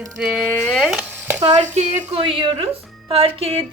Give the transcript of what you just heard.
Parkeye koyuyoruz. Parkeye.